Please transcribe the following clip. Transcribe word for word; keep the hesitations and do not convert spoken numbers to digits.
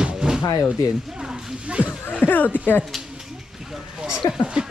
它有点，有点。